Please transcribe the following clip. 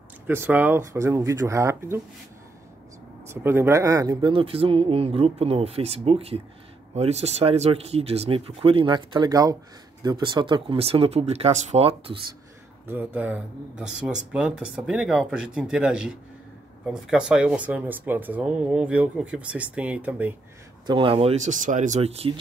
Pessoal, fazendo um vídeo rápido. Só para lembrar, lembrando, eu fiz um grupo no Facebook, Maurício Soares Orquídeas. Me procurem lá que tá legal. Daí o pessoal tá começando a publicar as fotos das suas plantas. Tá bem legal pra gente interagir. Pra não ficar só eu mostrando minhas plantas. Vamos ver o que vocês têm aí também. Então lá, Maurício Soares Orquídeas.